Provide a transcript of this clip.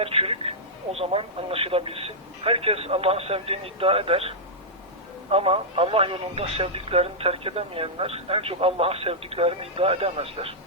Çürük o zaman anlaşılabilsin. Herkes Allah'ı sevdiğini iddia eder. Ama Allah yolunda sevdiklerini terk edemeyenler en çok Allah'ı sevdiklerini iddia edemezler.